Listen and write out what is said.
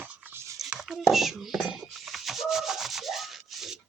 Так, хорошо.